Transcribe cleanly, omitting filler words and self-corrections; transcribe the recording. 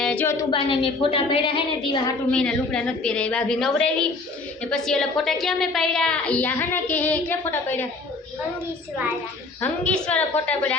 જો તુબાને મેં ફોટા પાડ્યા હે ને, દીવા હાટું મેં એના લુગડા નથી પહેરાવ્યા, વાઘરી નવરાવી ને પછી ઓલા ફોટા ક્યાં મેં પાડ્યા? એ આહાના કે હે, ક્યાં ફોટા પાડ્યા? હંગીસવાળા. હંગીસવાળા ફોટા પડ્યા.